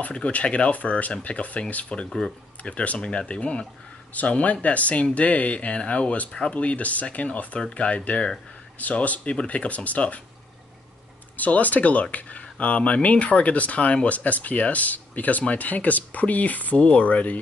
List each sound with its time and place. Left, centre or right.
0.1 s speech: left
2.0 s speech: centre
2.6 s speech: left
11.3 s speech: left